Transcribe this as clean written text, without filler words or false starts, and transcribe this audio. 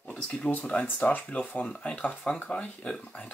Und es geht los mit einem Starspieler von Eintracht Frankreich.